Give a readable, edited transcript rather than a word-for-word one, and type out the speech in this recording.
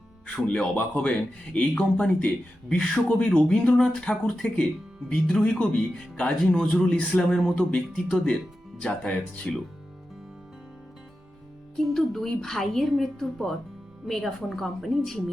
শুনলে অবাক হবেন, এই কোম্পানিতে বিশ্বকবি রবীন্দ্রনাথ ঠাকুর থেকে বিদ্রোহী কবি কাজী নজরুল ইসলামের মতো ব্যক্তিত্বদের যাতায়াত ছিল। কিন্তু দুই ভাইয়ের মৃত্যুর পর মেগাফোন কোম্পানি ঝিমিয়ে।